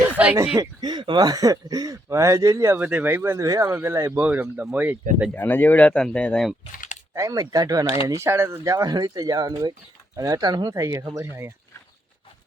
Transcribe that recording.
અને વાહે જોઈ લ્યો, બધે ભાઈબંધ છે. અમે પેલા એ બહુ રમતા, મોજ જ કરતા. જાના જેવડા હતા ને ત્યાં ટાઈમ ટાઈમ જ કાઢવાનો. અહીંયા નિશાળે તો જવાનું હોય તો જવાનું હોય. અને અટાણ શું થાય છે ખબર છે અહીંયા?